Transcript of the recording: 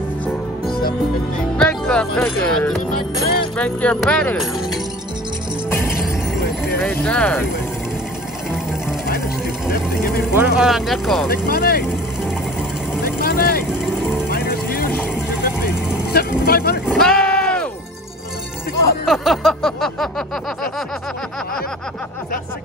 750. Make the piggy. Make your betty. Right there. Minus 250. Give me What are our nickels? Big money. Big money. Minus huge. 250. 7 500. Oh! 600. Is that 625? Is that